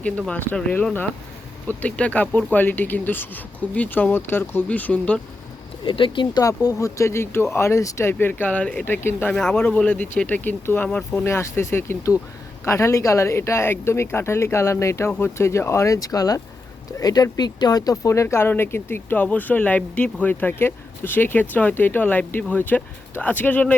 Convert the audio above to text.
কিন্তু মাস্টার রেলও না। প্রত্যেকটা কাপড় কোয়ালিটি কিন্তু খুবই চমৎকার, খুবই সুন্দর। এটা কিন্তু আপু হচ্ছে যে একটু অরেঞ্জ টাইপের কালার। এটা কিন্তু আমি আবারও বলে দিচ্ছি, এটা কিন্তু আমার ফোনে আসতেছে কিন্তু কাঠালি কালার, এটা একদমই কাঠালি কালার না, এটা হচ্ছে যে অরেঞ্জ কালার। তো এটার পিকটা হয়তো ফোনের কারণে কিন্তু একটু অবশ্যই লাইট ডিপ হয়ে থাকে, তো সেই ক্ষেত্রে হয়তো এটাও লাইট ডিপ হয়েছে। তো আজকের জন্য।